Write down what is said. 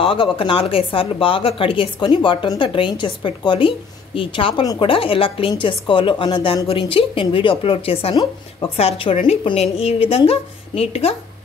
బాగా ఒక 4-5 సార్లు బాగా కడిగేసుకొని వాటర్ అంతా డ్రైన్ చేసి పెట్టుకోవాలి. ఈ చేపలను కూడా ఎలా క్లీన్ చేసుకోవాలో అన్న దాని గురించి నేను వీడియో అప్లోడ్ చేశాను, ఒకసారి చూడండి. ఇప్పుడు నేను ఈ విధంగా నీట్గా